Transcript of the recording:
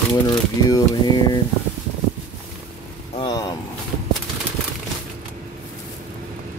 Winter review over here.